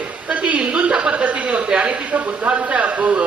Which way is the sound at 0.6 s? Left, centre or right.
Right.